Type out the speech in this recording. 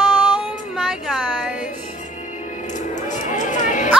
Oh my gosh.